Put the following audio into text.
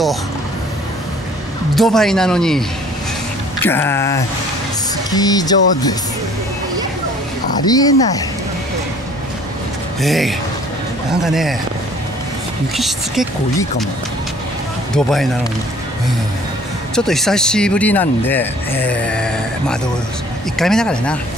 ドバイなのにガーン、スキー場です。ありえない。なんかね、雪質結構いいかも、ドバイなのに。ちょっと久しぶりなんで、まあどう、1回目だからな。